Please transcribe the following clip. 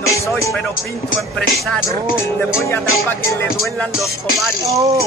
No soy, pero pinto empresario. Le voy a dar pa' que le duelan los ovarios.